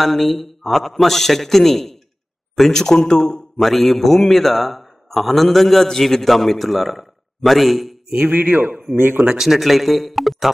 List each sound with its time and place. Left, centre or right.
0.0 s a man's voice: centre
3.5 s a man's voice: centre
8.3 s a man's voice: right
8.9 s speech: right
9.2 s speech: centre
9.5 s a man's voice: centre